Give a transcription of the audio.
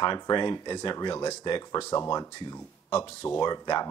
Time frame isn't realistic for someone to absorb that